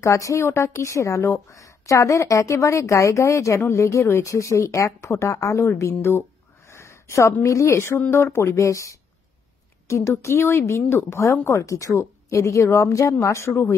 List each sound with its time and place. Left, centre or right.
0.0 s a woman's voice: left
6.7 s a sound: left
7.4 s a woman's voice: left